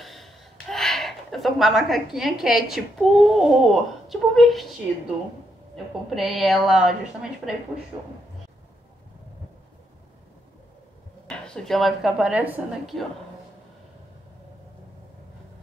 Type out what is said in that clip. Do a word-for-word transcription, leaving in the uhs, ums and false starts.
Eu tô com uma macaquinha que é tipo... tipo vestido. Eu comprei ela justamente pra ir pro show. O sutiã vai ficar aparecendo aqui, ó.